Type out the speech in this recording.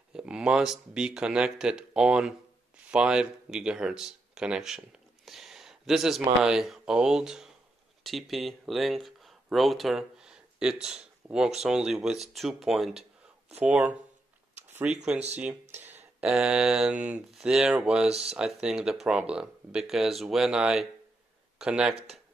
Must be connected on 5 gigahertz connection. This is my old TP-Link router. It works only with 2.4 frequency, and there was, I think, the problem, because when I connect